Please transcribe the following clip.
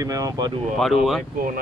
Memang padu lah. Padu ah. Ekor.